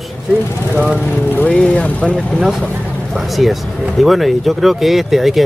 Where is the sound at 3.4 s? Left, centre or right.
Centre.